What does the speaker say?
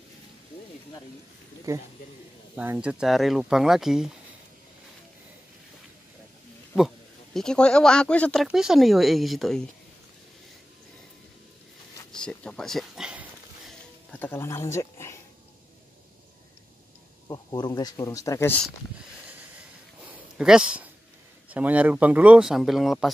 Oke. Lanjut cari lubang lagi. Wah, iki koyo awak aku strike pisan iki koyo iki sitok iki. Sik, coba sik. Batak alon-alon sik. Wah, kurung guys, kurung strike guys. Oke guys, saya mau nyari lubang dulu sambil ngelepas.